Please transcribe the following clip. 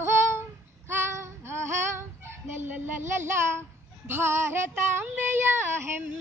ಹಾ ಹಾ ಲಲ್ಲ ಭಾರತಾಂಬೆಯ.